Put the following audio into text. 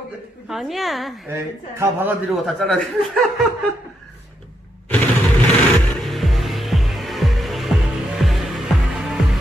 아니야. 예, 다 박아드리고 다 잘라드립니다.